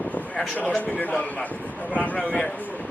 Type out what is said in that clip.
110 million dollar না দিলে। তারপর আমরা ওই এক